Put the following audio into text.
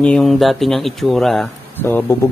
Yung dati niyang itsura. So, bubog.